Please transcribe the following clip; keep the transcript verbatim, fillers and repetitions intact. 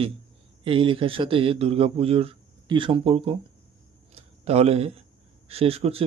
এই লেখার সাথে দুর্গাপুজোর কী সম্পর্ক? তাহলে শেষ করছি।